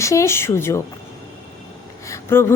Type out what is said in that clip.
বিশেষ সুযোগ। প্রভু।